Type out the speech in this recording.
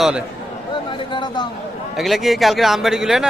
তাহলে এগুলা কি কালকে আমবাড়ি গুলো না?